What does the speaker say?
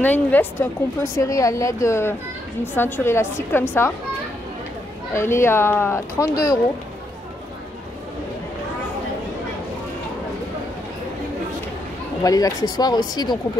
On a une veste qu'on peut serrer à l'aide d'une ceinture élastique comme ça. Elle est à 32 €. On voit les accessoires aussi, donc on peut